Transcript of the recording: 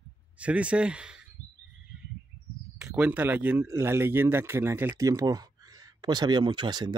Se dice que cuenta la leyenda que en aquel tiempo pues había mucho hacendado.